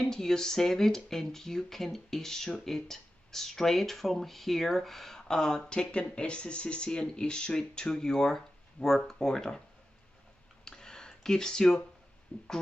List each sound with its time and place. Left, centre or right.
0.1 s speech: centre
10.6 s a sound: centre
12.3 s speech: left